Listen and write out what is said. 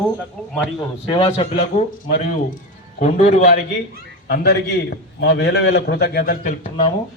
మరియు సేవా సభ్యులకు మరియు కొండూరి వారికి అందరికీ మా వేల వేల కృతజ్ఞతలు తెలుపుతున్నాము.